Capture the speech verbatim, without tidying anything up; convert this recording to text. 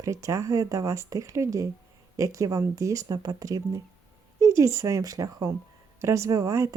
Притягує до вас тих людей, які вам дійсно потрібні. Ідіть своїм шляхом, розвивайте.